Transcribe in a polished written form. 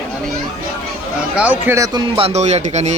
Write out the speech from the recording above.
आणि गावखेड्यातून बांधव या ठिकाणी.